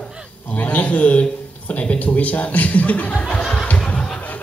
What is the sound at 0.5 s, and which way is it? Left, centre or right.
A man's voice, left.